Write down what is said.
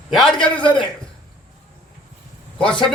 ఏడికైనా సరే. క్వశ్చన్.